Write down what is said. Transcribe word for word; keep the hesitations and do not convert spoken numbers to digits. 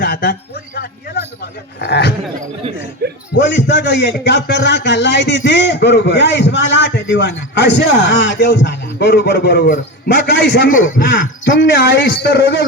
आता पोलीस तर हेलिकॉप्टर राखायला लाई तिथे. बरोबर. या इस्माला आठ दिवाना. अशा. हा, देवसाला. बरोबर बरोबर. मग काय सांगू? हा. तुमने आईस तर रोज.